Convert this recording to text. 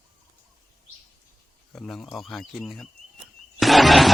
กำลังออกหากินนะครับ